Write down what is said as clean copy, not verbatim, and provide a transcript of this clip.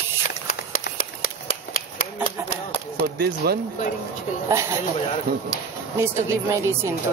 So this one needs to give medicine to.